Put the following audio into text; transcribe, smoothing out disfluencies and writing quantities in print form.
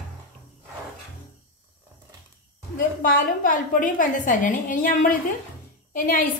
ഇത് പാലും പാൽപ്പൊടിയും പഞ്ചസാരയാണ്. ഇനി നമ്മളിത് ഇനി ഐസ്